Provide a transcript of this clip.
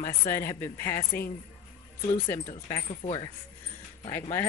My son had been passing flu symptoms back and forth. Like, my